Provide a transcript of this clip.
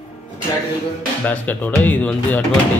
பேஸ்கெட்டோட இது வந்து அட்வான்டேஜ்.